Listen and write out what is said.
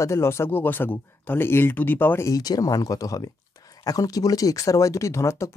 তাদের লসাগু ও গসাগু, তাহলে L to the power H এর মান কত হবে? এখন কি বলেছে? এক্স আর ওয়াই দুটি ধনাত্মক।